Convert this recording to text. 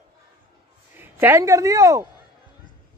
Sign कर दियो।